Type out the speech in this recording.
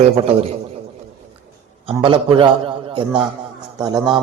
പ്രിയപ്പെട്ടവരെ, അമ്പലപ്പുഴ എന്ന സ്ഥലനാമ.